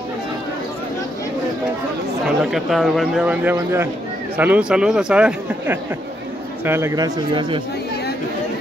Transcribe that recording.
Hola, ¿qué tal? Buen día, buen día, buen día. Saludos, saludos, a ver. Sale, gracias, gracias.